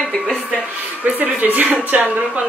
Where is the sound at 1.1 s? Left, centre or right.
Right.